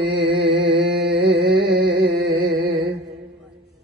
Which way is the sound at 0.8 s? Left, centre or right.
Right.